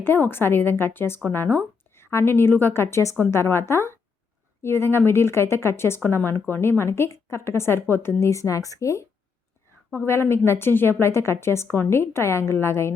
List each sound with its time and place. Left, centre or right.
0.0 s speech: left
2.0 s speech: left
10.1 s speech: left